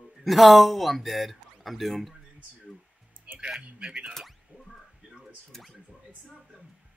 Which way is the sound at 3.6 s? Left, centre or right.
Right.